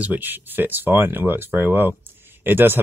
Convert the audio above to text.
Which fits fine. It works very well. It does have